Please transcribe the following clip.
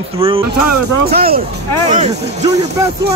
Through. I'm Tyler, bro. Tyler, hey, do your best work.